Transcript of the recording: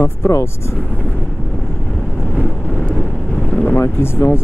Na wprost. To ma jakiś związek.